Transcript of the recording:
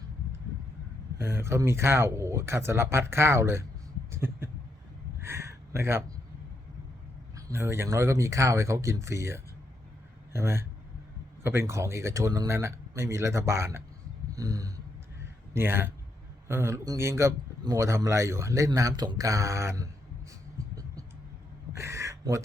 เออเขามีข้าวโอ้โหขัดสารพัดข้าวเลย นะครับ เอออย่างน้อยก็มีข้าวให้เขากินฟรีอะ ใช่ไหม ก็เป็นของเอกชนทั้งนั้นอะไม่มีรัฐบาลอะ เนี่ยฮะ เออลุงอิงก็มัวทำอะไรอยู่ เล่นน้ำสงกรานต์ มัว